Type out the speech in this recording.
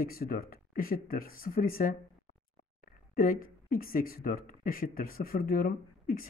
Eksi 4 eşittir 0 ise direkt x eksi 4 eşittir 0 diyorum. X